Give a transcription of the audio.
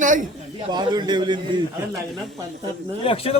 नाही बांधून ठेवली ती. लक्ष.